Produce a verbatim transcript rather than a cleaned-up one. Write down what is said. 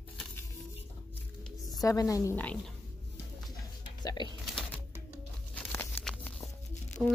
seven ninety-nine. Sorry.